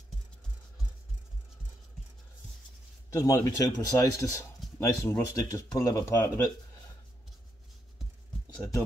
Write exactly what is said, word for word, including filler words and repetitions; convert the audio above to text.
Doesn't want to be too precise, just nice and rustic, just pull them apart a bit. So don't